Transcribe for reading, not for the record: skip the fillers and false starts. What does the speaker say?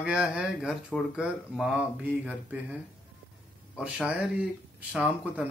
गया है घर छोड़कर, माँ भी घर पे है और शायर ये शाम को।